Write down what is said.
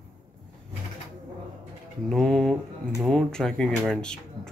No tracking events.